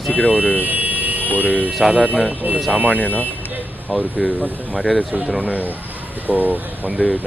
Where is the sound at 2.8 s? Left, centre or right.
Right.